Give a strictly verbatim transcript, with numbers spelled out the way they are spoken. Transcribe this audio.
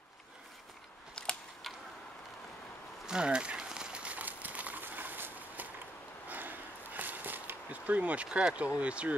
Alright. It's pretty much cracked all the way through.